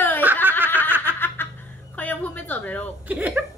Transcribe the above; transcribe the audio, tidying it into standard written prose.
ย เขายังพูดไม่จบเลยลูก